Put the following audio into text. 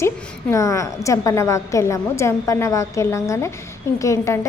జంపన్న వాగుకి వెళ్ళాము. జంపన్న వాగుకి వెళ్ళంగానే ఇంకేంటంటే.